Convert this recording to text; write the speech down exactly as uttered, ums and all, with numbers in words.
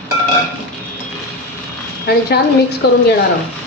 आणि छान मिक्स करून घेणार आहोत.